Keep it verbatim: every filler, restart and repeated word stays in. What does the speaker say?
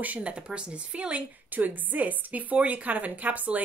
That the person is feeling to exist before you kind of encapsulate.